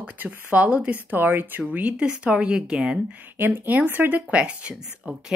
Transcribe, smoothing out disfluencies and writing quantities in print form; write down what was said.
To follow the story, to read the story again and answer the questions, okay?